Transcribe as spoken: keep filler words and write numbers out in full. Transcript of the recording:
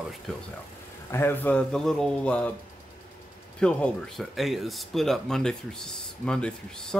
Pills out. I have uh, the little uh, pill holders uh, split up Monday through Monday through Sunday.